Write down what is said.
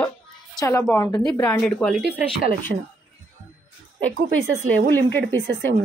చాలా బాగుంటుంది. Branded quality, fresh collection. ఎక్కువ పీసెస్ లేవు, లిమిటెడ్ పీసెస్.